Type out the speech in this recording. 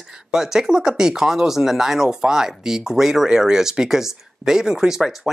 But take a look at the condos in the 905, the greater areas, because they've increased by